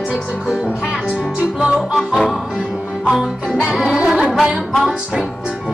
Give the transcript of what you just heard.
It takes a cool cat to blow a horn on Canal and Rampart Street.